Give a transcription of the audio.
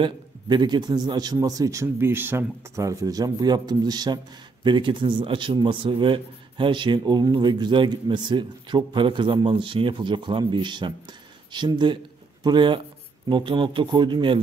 Bereketinizin açılması için bir işlem tarif edeceğim. Bu yaptığımız işlem bereketinizin açılması ve her şeyin olumlu ve güzel gitmesi, çok para kazanmanız için yapılacak olan bir işlem. Şimdi buraya nokta nokta koyduğum yerlere